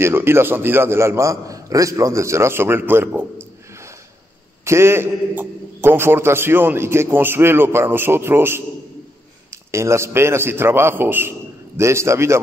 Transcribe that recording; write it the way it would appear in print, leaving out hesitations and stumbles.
Cielo, y la santidad del alma resplandecerá sobre el cuerpo. Qué confortación y qué consuelo para nosotros en las penas y trabajos de esta vida.